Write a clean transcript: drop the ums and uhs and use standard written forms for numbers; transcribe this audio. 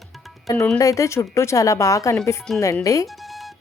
నుండి అయితే చుట్టూ చాలా బాగా కనిపిస్తుందండి.